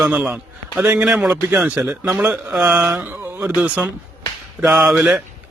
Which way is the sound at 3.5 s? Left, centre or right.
Centre.